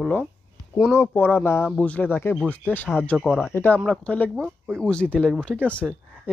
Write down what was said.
হলো কোনো পড়া না বুঝলে তাকে বুঝতে সাহায্য করা। এটা আমরা কোথায় লিখবো? ওই উজিতে লিখবো, ঠিক আছে।